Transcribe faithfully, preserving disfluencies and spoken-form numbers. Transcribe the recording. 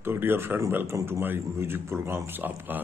तो dear friend, welcome to my music programs. आपका।